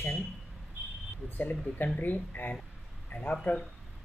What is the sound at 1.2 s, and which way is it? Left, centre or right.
Speech, left.